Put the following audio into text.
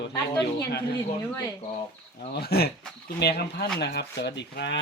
ตัดต้นเฮียนที่ลินด้วย เอาคุณแม่คำพันธ์นะครับ สวัสดีครับ